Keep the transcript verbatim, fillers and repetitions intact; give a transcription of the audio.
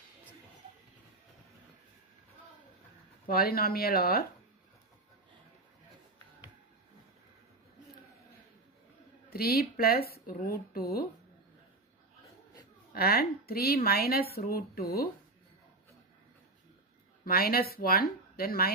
Polynomial are three plus root two and three minus root two minus one, then minus.